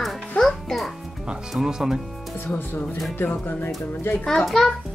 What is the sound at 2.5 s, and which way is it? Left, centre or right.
Speech, left.